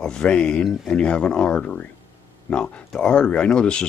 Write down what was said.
A vein and you have an artery. Now, the artery, I know this is